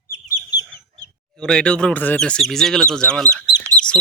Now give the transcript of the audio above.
ওরা এটা উপরে উঠতে যাইতেছে, ভিজে গেলে তো ঝামেলা।